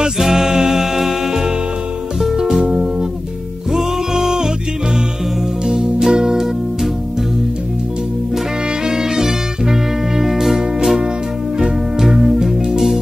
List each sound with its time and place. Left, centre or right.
0.2 s music: centre
3.7 s music: centre
5.7 s music: centre
8.8 s music: centre
12.0 s music: centre